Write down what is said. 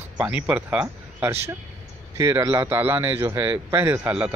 पानी पर था अर्श, फिर अल्लाह ताला ने जो है, पहले था अल्लाह।